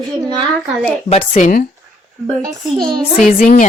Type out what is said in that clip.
But sin, But sin, ceasing.